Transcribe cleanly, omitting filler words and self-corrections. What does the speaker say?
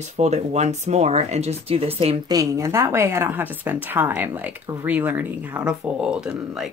Just fold it once more and just do the same thing. And that way I don't have to spend time like relearning how to fold and like